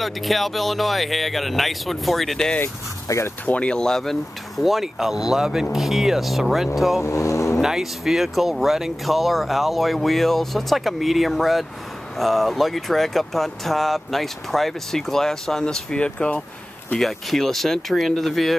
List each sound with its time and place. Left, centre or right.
0.0 s speech: centre
3.1 s speech: left
3.4 s speech: centre
7.0 s speech: left
7.6 s speech: centre
17.0 s speech: centre